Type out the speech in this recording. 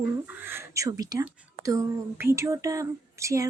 পুরো ছবিটা। তো ভিডিওটা শেয়ার।